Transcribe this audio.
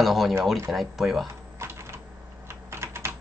の方には降りてないっぽいわ。